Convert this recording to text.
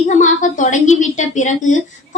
அதிகமாக தொடங்கிவிட்ட பிறகு.